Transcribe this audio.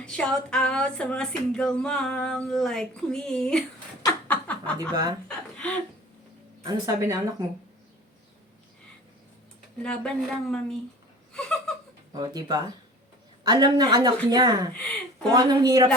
Shout out sa mga single mom like me. O, di ba? Ano sabi ng anak mo? Laban lang, mami. O, di ba? Alam ng anak niya kung anong hirap.